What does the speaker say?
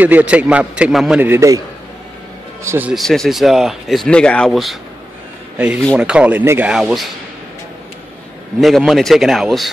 They'll take my money today. Since it's nigga hours, if you want to call it nigga hours, nigga money taking hours.